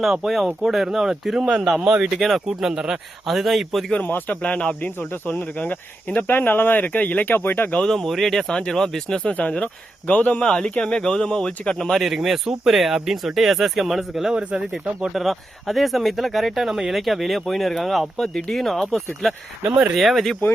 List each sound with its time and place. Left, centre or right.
0.0 s speech: centre
2.5 s speech: centre
3.2 s speech: centre
4.3 s speech: left
4.8 s speech: left
5.3 s speech: left
6.2 s speech: left
7.3 s speech: left
7.9 s speech: centre
9.2 s speech: left
10.4 s speech: centre
11.9 s speech: centre
15.1 s speech: centre